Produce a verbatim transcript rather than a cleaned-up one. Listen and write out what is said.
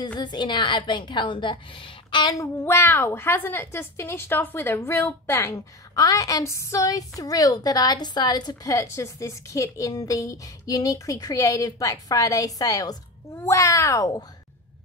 Scissors in our advent calendar. And wow, hasn't it just finished off with a real bang? I am so thrilled that I decided to purchase this kit in the Uniquely Creative Black Friday sales. Wow!